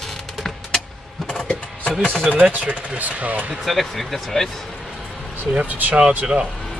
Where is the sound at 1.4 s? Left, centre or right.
Left.